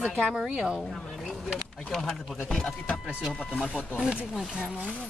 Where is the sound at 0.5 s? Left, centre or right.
Centre.